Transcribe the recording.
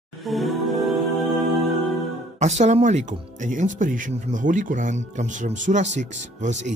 Assalamu alaikum, and your inspiration from the Holy Quran comes from Surah 6, verse 8.